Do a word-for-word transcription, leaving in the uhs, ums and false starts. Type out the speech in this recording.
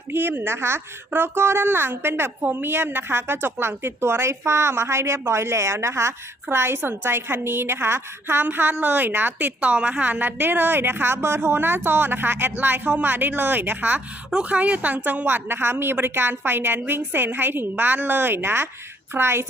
ทิมนะคะโลโก้ด้านหลังเป็นแบบโครเมียมนะคะ กระจกหลังติดตัวไร้ฝ้ามาให้เรียบร้อยแล้วนะคะ ใครสนใจคันนี้นะคะ ห้ามพลาดเลยนะ ติดต่อมาหานัดได้เลยนะคะ เบอร์โทรหน้าจอนะคะ add ไลน์เข้ามาได้เลยนะคะ ลูกค้าอยู่ต่างจังหวัดนะคะ มีบริการไฟแนนซ์วิ่งเซ็นให้ถึงบ้านเลยนะ ใคร